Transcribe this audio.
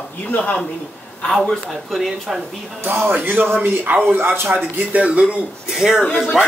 You know how many hours I put in trying to be her? Dog, you know how many hours I tried to get that little hair that's right.